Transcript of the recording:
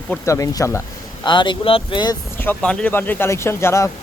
পড়তে হবে ইনশাল্লাহ। আর এগুলা ড্রেস সব বান্ডেলে বান্ডেল কালেকশন, যারা।